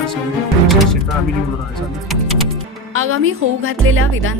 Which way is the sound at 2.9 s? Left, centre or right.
Right.